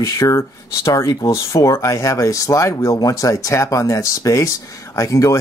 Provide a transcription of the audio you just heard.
Be sure star equals 4. I have a slide wheel. Once I tap on that space, I can go